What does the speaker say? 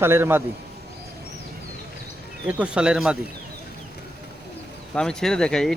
সালের মাদি, 21 সালের মাদি। তো আমি ছেড়ে দেখাই।